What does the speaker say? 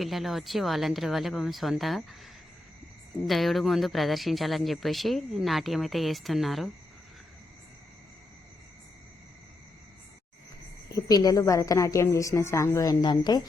పిల్లలు వచ్చి వాళ్ళంతటి వాళ్ళే సొంతగా దేవుడి ముందు ప్రదర్శించాలని చెప్పేసి నాట్యం అయితే చేస్తున్నారు. ఈ పిల్లలు భరతనాట్యం చేసిన సాంగ్ ఏంటంటే.